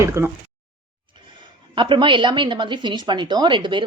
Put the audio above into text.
எடுக்கணும். அப்புறமா எல்லாமே இந்த மாதிரி ஃபினிஷ் பண்ணிட்டோம். ரெண்டு பேர்.